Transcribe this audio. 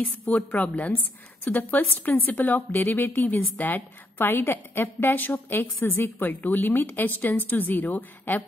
These four problems. So the first principle of derivative is that phi f dash of x is equal to limit h tends to 0 f.